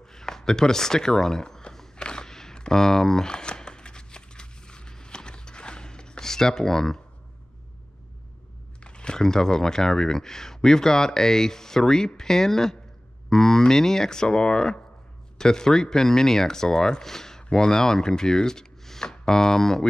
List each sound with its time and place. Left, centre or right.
0.0 s speech: centre
2.0 s a sound: left
2.2 s a sound: centre
2.7 s speech: centre
3.3 s a sound: left
6.2 s speech: centre
8.8 s crumpling: left
9.2 s speech: centre
15.3 s speech: left